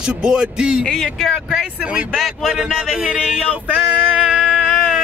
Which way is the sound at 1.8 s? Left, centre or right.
Right.